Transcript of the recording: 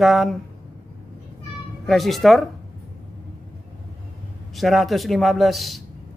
Resistor 115.